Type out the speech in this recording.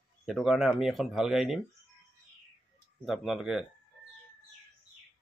সেইটো কাৰণে আমি এখন ভাল গাড়ী দিম, আপোনালোকে।